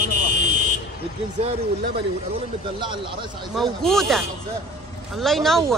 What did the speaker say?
الجنزاري واللبني والألوان المدلعه اللي العرايس عايزاها موجودة. عاوزاها. الله ينور.